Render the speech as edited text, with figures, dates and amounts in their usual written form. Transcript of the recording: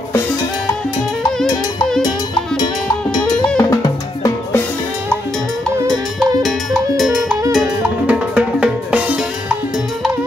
(no speech)